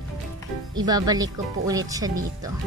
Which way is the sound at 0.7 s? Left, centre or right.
Centre.